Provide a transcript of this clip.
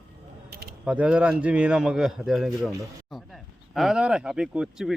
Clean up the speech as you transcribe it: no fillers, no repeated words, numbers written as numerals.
അപ്പോൾ അത്യാവശ്യം ഒരു 5 മീൻ നമുക്ക് അത്യാവശ്യം കിട്ടുന്നുണ്ട്. അതാ പറയാ. അപ്പോൾ ഈ കൊച്ചു.